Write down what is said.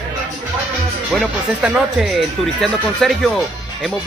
Bueno, pues esta noche en Turisteando con Sergio hemos